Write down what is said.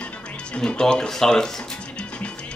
На този красавец.